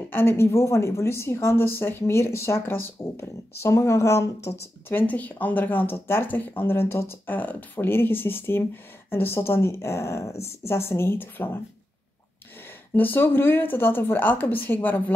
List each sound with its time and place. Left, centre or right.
0.1 s a woman's voice: left
12.9 s speech: left